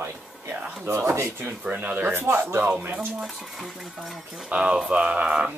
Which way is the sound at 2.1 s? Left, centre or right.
Right.